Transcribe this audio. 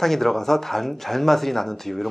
설탕이 들어가서 단맛이 나는 두유 이런.